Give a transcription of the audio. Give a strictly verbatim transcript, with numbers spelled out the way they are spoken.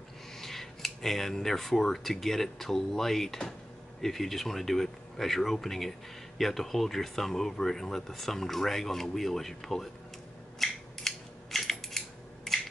And therefore, to get it to light, if you just want to do it as you're opening it, you have to hold your thumb over it and let the thumb drag on the wheel as you pull it.